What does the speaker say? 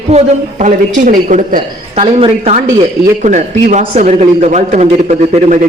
எப்போதும் பல வெற்றிகளை கொடுத்த தலைமுறை தாண்டிய இயக்குனர் பி வாசு அவர்கள் இங்கு வாழ்த்து வந்திருப்பது பெருமகிழ்ச்சி.